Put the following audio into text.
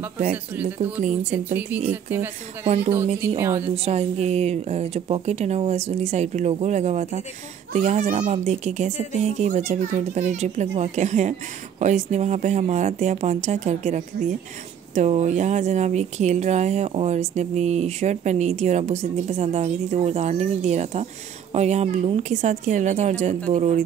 Bag बिल्कुल plain simple थी, एक वन टोन में थी और दूसरा इनके जो पॉकेट है ना वो इस वाली साइड पे लोगो लगा हुआ था। तो यहाँ जनाब आप देख के कह सकते हैं कि ये बच्चा भी थोड़ी देर पहले ड्रिप लगवा के आया और इसने वहाँ पे हमारा तया पांचा करके रख दिया। तो यहाँ जनाब ये खेल रहा है और इसने अपनी शर्ट पहनी थी और अब उसे इतनी पसंद आ गई थी तो वो उतारने नहीं दे रहा था और यहाँ बलून के साथ खेल रहा था और जब बोर हो रही।